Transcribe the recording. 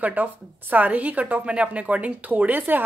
Cut off, सारे ही cut off मैंने अपने अकॉर्डिंग थोड़े से।